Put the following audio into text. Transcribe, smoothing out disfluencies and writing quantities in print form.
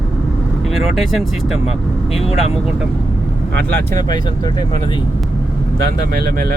ఇవి rotation system మాకు, ఇవి కూడా అమ్ముకుంటాం. అట్లా వచ్చిన పైసలతోటే మనది దందా మెల్లమెల్ల.